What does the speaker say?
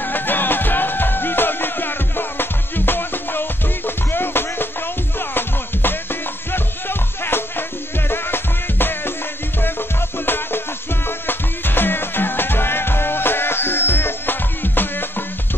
And if you don't, you know you got a problem. If you want no peace, girlfriend, don't start one. And it just so happened that I kick ass and you mess up a lot just trying to keep ass. And I ain't gonna ask you to smash my E-class.